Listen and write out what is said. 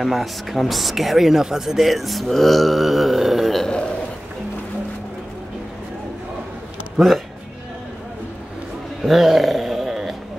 Mask. I'm scary enough as it is.